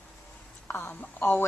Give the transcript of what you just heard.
Always.